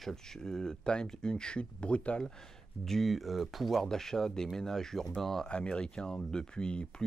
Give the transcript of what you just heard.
Times, une chute brutale du pouvoir d'achat des ménages urbains américains depuis plus